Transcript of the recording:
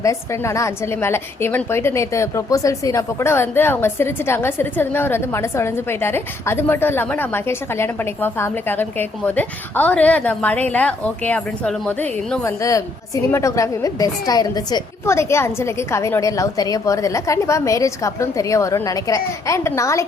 Best ஃப்ரெண்டான அஞ்சலி மேல. Even போயிட்டு நேற்று ப்ரொபோசல் சீன் அப்போ கூட வந்து அவங்க சிரிச்சிட்டாங்க. சிரிச்சதுமே அவர் வந்து மனசு உடஞ்சு போயிட்டாரு. அது மட்டும் இல்லாம நான் மகேஷை கல்யாணம் பண்ணிக்குவா ஃபேமிலிக்காகன்னு கேட்கும்போது அவரு அந்த மழையில ஓகே அப்படின்னு சொல்லும்போது இன்னும் வந்து சினிமாட்டோகிராஃபியுமே பெஸ்டா இருந்துச்சு. இப்போதைக்கு அஞ்சலிக்கு கவினுடைய லவ் தெரிய போறது இல்லை. கண்டிப்பா மேரேஜ்க்கு அப்புறம் தெரிய வரும்னு நினைக்கிறேன். அண்ட் நாளைக்கு.